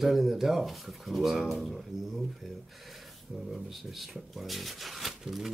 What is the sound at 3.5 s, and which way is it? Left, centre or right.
Speech, centre.